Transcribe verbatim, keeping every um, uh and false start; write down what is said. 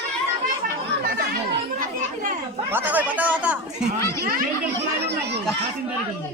পাতা কই, পাতা পাতা।